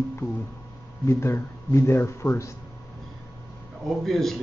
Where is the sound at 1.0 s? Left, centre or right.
Left.